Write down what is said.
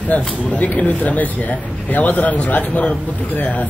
Sir, weekend with ರಮೇಶ್ಗೆ ಯಾವಾದ್ರೂ ಹಂಗೆ ರಾಜ್ಕುಮಾರ್ ಅವ್ರು ಕೂತಿದ್ರೆ.